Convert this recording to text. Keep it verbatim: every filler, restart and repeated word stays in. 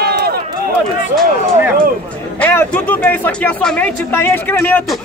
É, tudo bem, só que a sua mente tá em excremento.